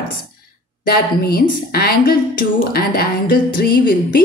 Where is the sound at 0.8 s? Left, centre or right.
Left.